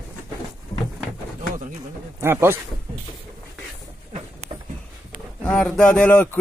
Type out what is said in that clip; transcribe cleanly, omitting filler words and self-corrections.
No, tranquillo, tranquillo. Ah, a posto. Guardatelo qui.